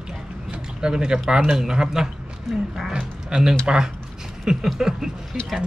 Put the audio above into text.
แล้วก็นี่กับปลาหนึ่งนะครับเนาะ นึ่งปลา อันหนึ่งปลา คือกัน